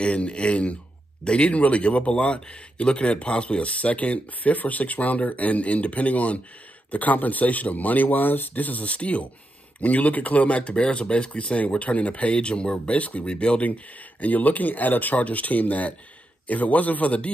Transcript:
And they didn't really give up a lot. You're looking at possibly a second, fifth or sixth rounder. And depending on the compensation of money-wise, this is a steal. When you look at Khalil Mack, the Bears are basically saying we're turning a page and we're basically rebuilding. And you're looking at a Chargers team that if it wasn't for the